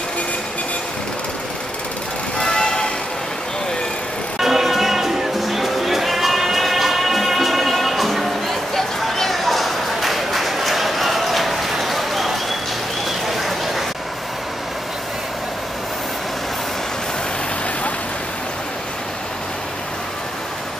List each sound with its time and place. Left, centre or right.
2.4 s vehicle: centre
4.4 s music: centre
13.3 s a sound: centre